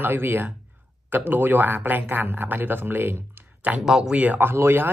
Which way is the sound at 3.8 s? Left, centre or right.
Centre.